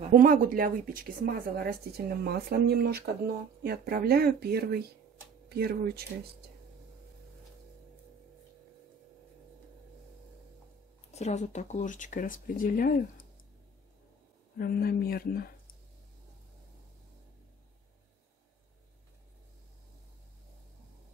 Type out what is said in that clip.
Бумагу для выпечки смазала растительным маслом немножко дно и отправляю первую часть. Сразу так ложечкой распределяю равномерно.